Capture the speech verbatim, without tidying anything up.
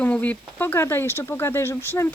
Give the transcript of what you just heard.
Mówi, pogadaj jeszcze, pogadaj, żeby przynajmniej.